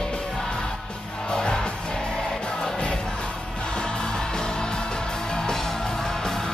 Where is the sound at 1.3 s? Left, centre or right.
Left.